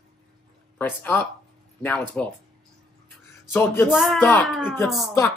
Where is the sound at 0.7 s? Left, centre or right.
Centre.